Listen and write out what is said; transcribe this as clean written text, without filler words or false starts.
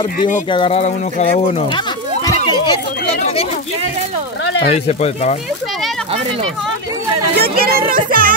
Dijo que agarrara uno cada uno. Ahí se puede trabar. Ábrelo. Yo quiero rosado.